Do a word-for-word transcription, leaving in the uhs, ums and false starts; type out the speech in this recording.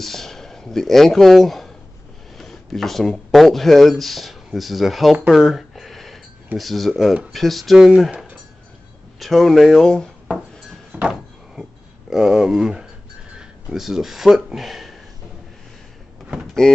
The ankle. These are some bolt heads. This is a helper. This is a piston, toenail. Um, this is a foot.